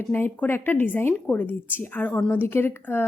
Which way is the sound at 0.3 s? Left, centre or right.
Left.